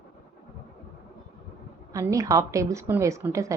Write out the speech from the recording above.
అన్నీ half table spoon వేసుకుంటే.